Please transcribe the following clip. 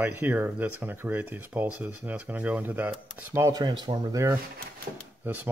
Right here that's going to create these pulses, and that's going to go into that small transformer there. The small